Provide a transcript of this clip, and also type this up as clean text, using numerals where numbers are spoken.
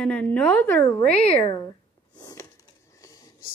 And another rare.